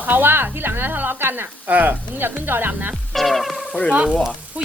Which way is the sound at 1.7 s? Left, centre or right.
Right.